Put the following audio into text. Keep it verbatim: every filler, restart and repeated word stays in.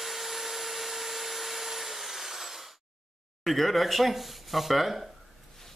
Pretty good, actually. Not bad.